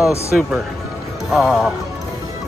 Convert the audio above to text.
Oh, super. Oh.